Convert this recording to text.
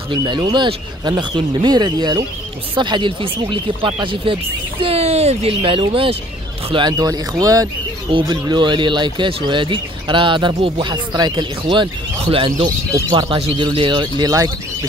المعلومات، غناخذوا النميره ديالو والصفحة ديال الفيسبوك اللي كي partager فيها بزاف ديال المعلومات. دخلوا عنده الاخوان وبلبلوا لي لايكات، وهذه راه ضربوه بواحد strike الاخوان. دخلوا عنده و partagez وديروا les likes.